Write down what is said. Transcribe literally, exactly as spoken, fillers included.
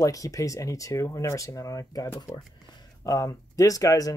Like he pays any two. I've never seen that on a guy before. Um, this guy's in.